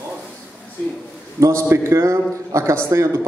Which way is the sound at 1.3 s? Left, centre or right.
Right.